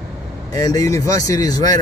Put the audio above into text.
And the university is right.